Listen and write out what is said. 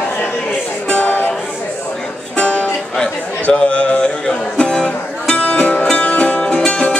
All right, so here we go.